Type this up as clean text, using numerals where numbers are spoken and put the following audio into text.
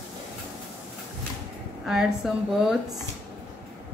Add some birds.